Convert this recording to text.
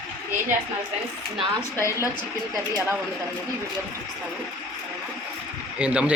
ఏం చేస్తున్నారు ఫ్రెండ్స్? నా స్టైల్లో చికెన్ కర్రీ ఎలా వండుతాను అనేది ఈ వీడియోలో చూపిస్తాను, సరేనా? ఏం దమ్?